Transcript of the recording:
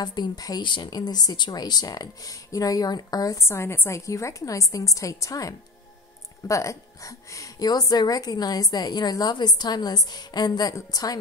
Been patient in this situation. You know, you're an earth sign. It's like you recognize things take time, but you also recognize that, you know, love is timeless and that time